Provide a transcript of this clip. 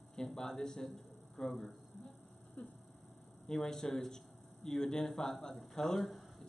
Can't buy this at Kroger. Anyway, so you identify it by the color.